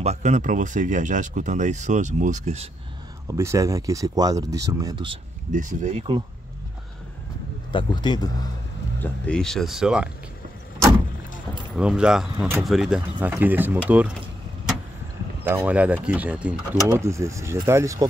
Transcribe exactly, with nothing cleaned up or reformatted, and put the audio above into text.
Bacana para você viajar escutando aí suas músicas. Observem aqui esse quadro de instrumentos desse veículo. Tá curtindo? Já deixa seu like. Vamos dar uma conferida aqui nesse motor. Dá uma olhada aqui, gente, em todos esses detalhes.